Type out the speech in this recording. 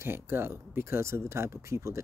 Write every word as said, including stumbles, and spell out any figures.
Can't go because of the type of people that